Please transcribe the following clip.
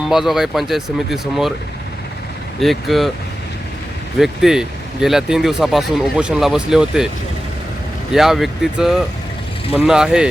अंबाजोगाई पंचायत समितीसमोर एक व्यक्ती गेल्या 3 दिवसापासून उपोषणाला बसले होते. या व्यक्तीचं म्हणणं आहे.